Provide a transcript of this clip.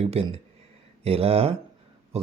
అయిపోయింది. ఇలా.